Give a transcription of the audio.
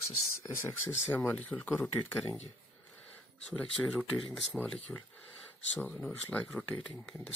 इस एक्सिस से हम मॉलिक्यूल को रोटेट करेंगे। So we're actually rotating this molecule. So it's like rotating in this.